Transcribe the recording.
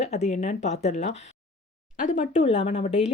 அது என்னன்னு பார்த்துடலாம். அது மட்டும் இல்லாமல் நம்ம டெய்லி.